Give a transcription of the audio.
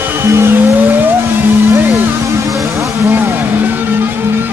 Hey, rock on.